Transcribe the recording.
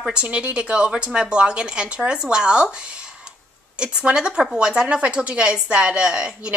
Opportunity to go over to my blog and enter as well. It's one of the purple ones. I don't know if I told you guys that,